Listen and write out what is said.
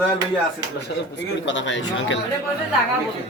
ভাইয়া আছে। কথা হয় আঙ্কেল।